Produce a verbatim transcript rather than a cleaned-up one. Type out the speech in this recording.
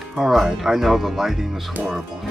Alright, I know the lighting is horrible.